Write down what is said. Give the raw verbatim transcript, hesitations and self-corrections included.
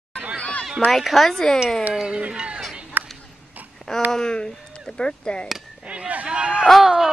My cousin. Um, the birthday. Oh!